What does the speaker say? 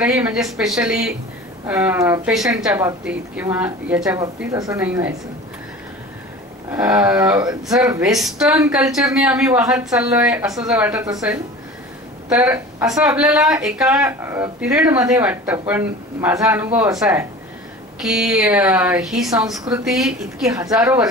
म्हणजे स्पेशली पेशंटच्या बाबतीत किंवा याच्या बाबतीत असं नाही व्हायचं. जर वेस्टर्न कल्चरने आम्ही वाहत चाललोय असं जर वाटत असेल तर असं आपल्याला एका पिरियडमध्ये वाटतं, पण माझा अनुभव असा आहे की ही संस्कृती इतकी हजारो वर्ष.